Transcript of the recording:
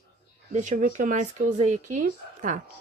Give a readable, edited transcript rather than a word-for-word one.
Deixa eu ver o que mais que eu usei aqui. Tá.